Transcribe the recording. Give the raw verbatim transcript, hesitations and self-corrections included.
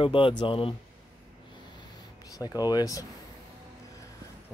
Buds on them, just like always.